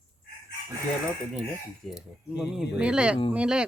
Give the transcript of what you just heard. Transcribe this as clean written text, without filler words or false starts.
กุญแจรถตัวนี้เด้อกุญแจมันบ่มีเบอร์ มีเลขมีเลข